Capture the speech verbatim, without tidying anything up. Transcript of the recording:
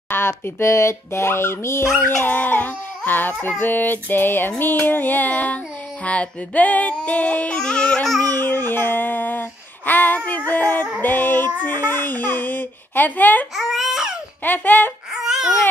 Happy birthday, Amelia. Happy birthday, Amelia. Happy birthday, dear Amelia. Happy birthday to you. Hep hep. Hep hep. Hooray.